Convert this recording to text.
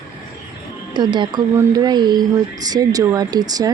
তো দেখো বন্ধুরা, এই হচ্ছে যোগা টিচার।